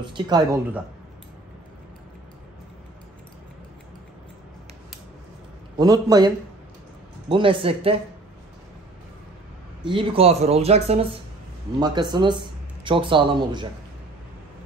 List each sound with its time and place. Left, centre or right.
0.0 s speech: centre
5.8 s speech: centre
9.8 s speech: centre